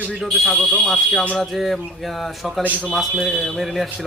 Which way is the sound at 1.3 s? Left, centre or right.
Centre.